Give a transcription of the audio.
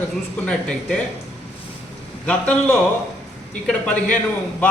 చూసుకున్నట్టయితే గతంలో ఇక్కడ 15